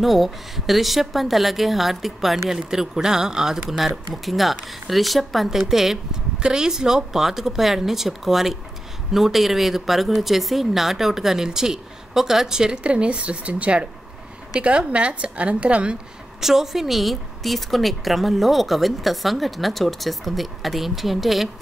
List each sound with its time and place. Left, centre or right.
0.0 s a woman's voice: centre; by 16.0 s right
16.3 s a woman's voice: centre